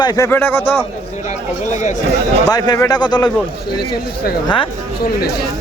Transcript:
ভাই পেঁপেটা কত? ভাই পেঁপেটা কত লইব? হ্যাঁ? 40।